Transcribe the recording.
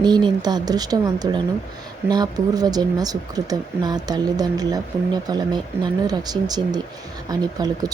నేనెంత అదృష్టవంతుడను! నా పూర్వజన్మ సుకృతం, నా తల్లిదండ్రుల పుణ్యఫలమే నన్ను రక్షించింది అని పలుకుచూ.